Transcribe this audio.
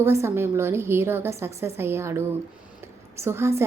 సమయంలోనే హీరోగా సక్సెస్ అయ్యాడు. సుహాస్.